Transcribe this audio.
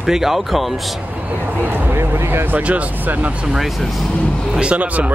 Big outcomes. What do you guys think about setting up some races? Setting up some